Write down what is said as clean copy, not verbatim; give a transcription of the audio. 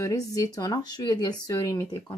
الزيتونه، شوية ديال السوريمي تيكون.